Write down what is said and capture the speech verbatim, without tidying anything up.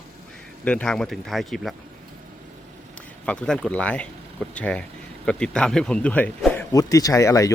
เดินทางมาถึงท้ายคลิปแล้ว ฝากทุกท่านกดไลค์ กดแชร์ กดติดตามให้ผมด้วย วุฒิชัยอะไร